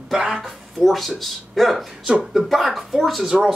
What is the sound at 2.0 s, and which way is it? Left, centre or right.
Speech, centre.